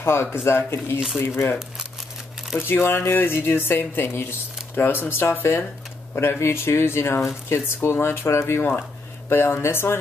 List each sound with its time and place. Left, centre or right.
0.0 s speech: left
2.7 s speech: left